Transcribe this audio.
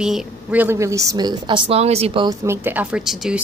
Be really, really smooth as long as you both make the effort to do